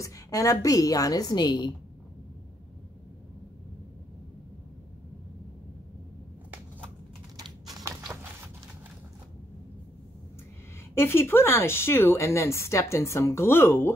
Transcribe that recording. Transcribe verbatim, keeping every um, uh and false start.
and a bee on his knee. If he put on a shoe and then stepped in some glue,